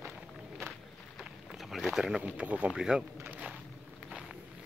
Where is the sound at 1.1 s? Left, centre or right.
Centre.